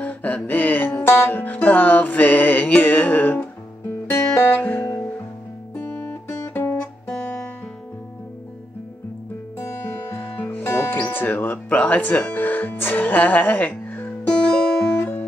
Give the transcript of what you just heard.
I'm into loving you. Walk into a brighter day.